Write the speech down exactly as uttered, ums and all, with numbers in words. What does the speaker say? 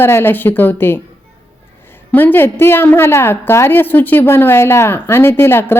करायला शिकवते. म्हणजे ती आम्हाला कार्यसूची बनवायला आणि तिला.